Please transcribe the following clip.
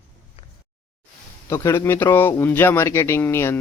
તો ખેડૂત મિત્રો, ઊંઝા માર્કેટિંગની